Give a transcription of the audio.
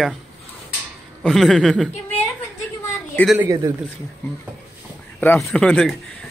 कि मेरे पंजे की मार रही है। इधर लेके, इधर इधर से आराम से देख।